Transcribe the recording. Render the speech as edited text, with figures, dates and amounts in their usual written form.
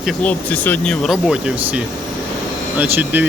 Хлопці сьогодні в роботі всі. Значить, дивіться.